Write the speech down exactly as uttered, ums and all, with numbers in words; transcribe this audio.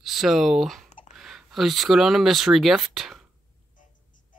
So let's go down to mystery gift.